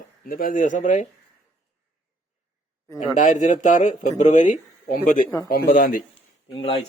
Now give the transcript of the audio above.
ഇന്നിപ്പോ ദിവസം പറയും 2026 ഫെബ്രുവരി 9-ാം തീയതി തിങ്കളാഴ്ച.